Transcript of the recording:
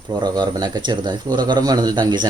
Fluoro കാർബണൊക്കെ ചെറുതായി. Fluoro carbon വേണമെന്നില്ല ടങ്കീസ്.